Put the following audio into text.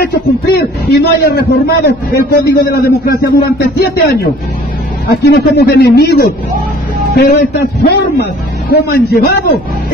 Hecho cumplir y no haya reformado el Código de la Democracia durante 7 años. Aquí no somos enemigos, pero estas formas como han llevado.